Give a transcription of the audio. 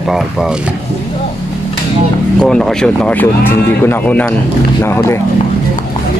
Foul, foul. Ko, nakashoot, nakashoot. Hindi ko nakunan. Nahuli.